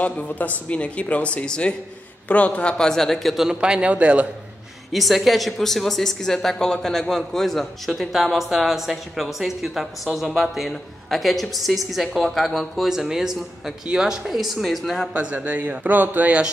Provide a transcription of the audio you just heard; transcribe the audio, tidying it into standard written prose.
Eu vou tá subindo aqui pra vocês verem. Pronto, rapaziada, aqui eu tô no painel dela. Isso aqui é tipo se vocês quiserem tá colocando alguma coisa, ó. Deixa eu tentar mostrar certinho pra vocês que tá com o solzão batendo. Aqui é tipo se vocês quiserem colocar alguma coisa mesmo. Aqui eu acho que é isso mesmo, né, rapaziada? Aí, ó. Pronto, aí acho.